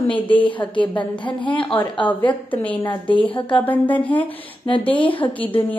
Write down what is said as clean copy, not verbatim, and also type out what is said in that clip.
में देह के बंधन है और अव्यक्त में न देह का बंधन है, न देह की दुनिया।